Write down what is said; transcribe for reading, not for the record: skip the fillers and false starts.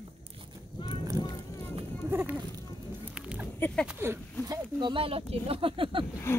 Come los chinos.